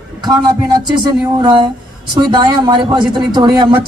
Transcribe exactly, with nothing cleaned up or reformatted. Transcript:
खाना पीना अच्छे से नहीं हो रहा है, सुविधाएं हमारे पास इतनी थोड़ी है।